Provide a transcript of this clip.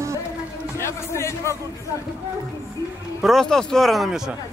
Я быстрее не могу. Просто в сторону, Миша.